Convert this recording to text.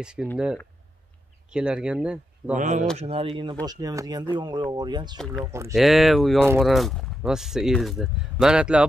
Kunda kelarganda, xudo xohlasa. O'sha narigini boshlaymiz deganda yomg'ir yog'ib yuborgan, shu bilan qolishdi. U yomg'ir ham rosa ezdi. Manatlar.